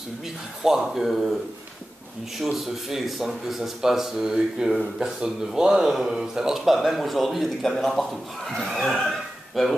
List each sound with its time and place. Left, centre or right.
0.6 s speech: centre